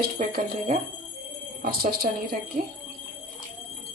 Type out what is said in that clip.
ಎಷ್ಟು ಬೇಕಲ್ರಿ ಈಗ ಅಷ್ಟಷ್ಟ ನೀರು ಹಾಕಿ.